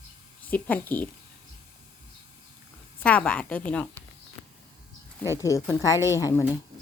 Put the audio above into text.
10,000 กีบ20 บาทเด้อพี่น้อง ได้ถือคนขายเล่ให้มื้อนี้